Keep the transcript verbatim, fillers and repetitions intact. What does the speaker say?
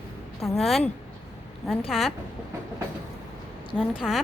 ตาเงิน เงินครับ เงินครับ